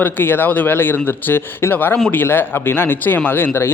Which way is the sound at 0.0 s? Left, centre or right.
Left.